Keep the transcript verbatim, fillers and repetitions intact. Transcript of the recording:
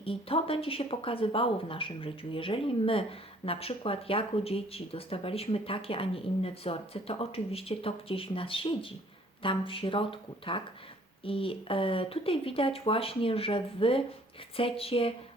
I to będzie się pokazywało w naszym życiu. Jeżeli my na przykład jako dzieci dostawaliśmy takie, a nie inne wzorce, to oczywiście to gdzieś w nas siedzi, tam w środku, tak? I e, tutaj widać właśnie, że Wy chcecie